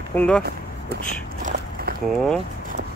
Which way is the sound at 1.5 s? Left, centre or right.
Right.